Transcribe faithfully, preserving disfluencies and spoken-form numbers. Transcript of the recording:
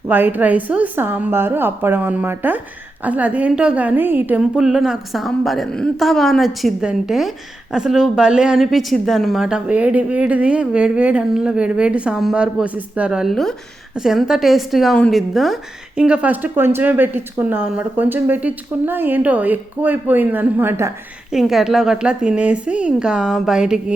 White rice, sambar, అప్పడం అనమాట. అసలు అదేంటో కానీ ఈ టెంపుల్లో నాకు సాంబార్ ఎంత బాగా నచ్చిద్దంటే అసలు భలే అనిపించిద్ది అనమాట. వేడి వేడిది వేడి వేడి అన్నంలో వేడి వేడి సాంబారు పోసిస్తారు వాళ్ళు. అసలు ఎంత టేస్ట్గా ఉండిద్దో. ఇంకా ఫస్ట్ కొంచెమే పెట్టించుకున్నాం అనమాట. కొంచెం పెట్టించుకున్నా ఏంటో ఎక్కువైపోయింది అనమాట. ఇంకా ఎట్లాగట్లా తినేసి ఇంకా బయటికి.